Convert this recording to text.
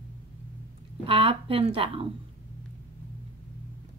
Up and down.